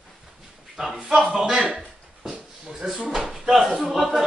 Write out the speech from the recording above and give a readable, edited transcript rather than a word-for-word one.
Putain, mais force, bordel! Faut que ça s'ouvre. Putain, ça s'ouvre pas.